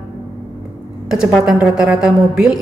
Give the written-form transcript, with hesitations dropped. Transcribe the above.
Kecepatan rata-rata mobil.